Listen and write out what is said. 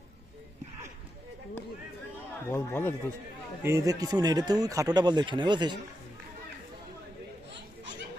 বল বল দিতিস, এই যে কিছু নেই, এটা তো ওই খাটোটা বল দেখছে না, বুঝছিস?